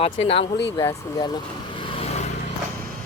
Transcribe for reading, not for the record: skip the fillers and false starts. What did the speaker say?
মাছের নাম হলেই ব্যাস গেল।